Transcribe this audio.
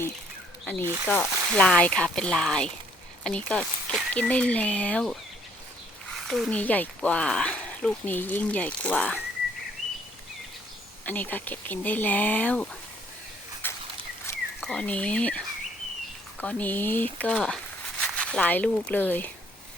อันนี้ก็ลายค่ะเป็นลาย อันนี้ก็เก็บกินได้แล้ว ลูกนี้ใหญ่กว่า ลูกนี้ยิ่งใหญ่กว่า อันนี้ก็เก็บกินได้แล้ว ก้อนนี้ก็ หลายลูกเลย